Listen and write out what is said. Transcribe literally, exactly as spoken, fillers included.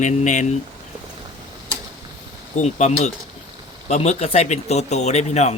เน้นๆ กุ้งปลาหมึก ปลาหมึกก็ใส่เป็นโตๆได้พี่น้อง